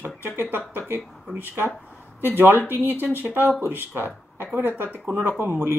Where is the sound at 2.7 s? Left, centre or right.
Right.